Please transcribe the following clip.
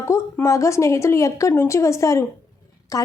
మగ స్నేహితులు ఎక్కడి నుంచి వస్తారు?